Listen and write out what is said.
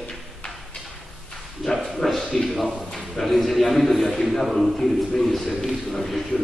Già, qua è scritto, no? Per l'insegnamento di attività produttive di beni e servizi, una gestione.